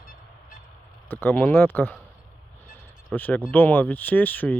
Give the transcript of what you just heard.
Така монетка. Короче, як вдома відчищу.